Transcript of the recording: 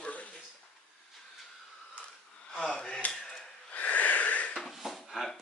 Horrendous. Oh man.